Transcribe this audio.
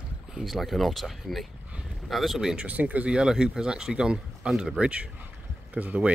He's like an otter, isn't he? Now this will be interesting because the yellow hoop has actually gone under the bridge because of the wind.